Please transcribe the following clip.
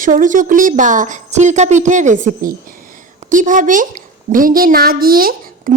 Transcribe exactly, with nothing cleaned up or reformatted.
সরু চকলি বা ছিলকা পিঠের রেসিপি। কিভাবে ভেঙে না গিয়ে।